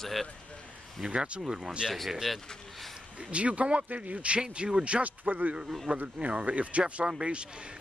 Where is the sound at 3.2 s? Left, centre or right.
Right.